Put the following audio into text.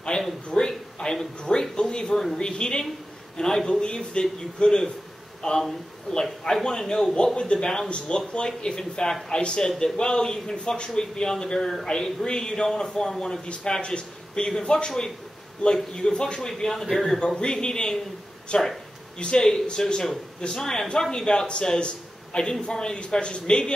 I am a great believer in reheating, and I believe that you could have, I want to know what would the bounds look like if, in fact, I said that, well, you can fluctuate beyond the barrier. I agree you don't want to form one of these patches, but you can fluctuate, beyond the barrier, but reheating, sorry, you say, so the scenario I'm talking about says, I didn't form any of these patches. Maybe